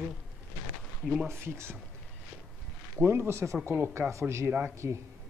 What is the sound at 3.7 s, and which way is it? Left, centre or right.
Speech, right.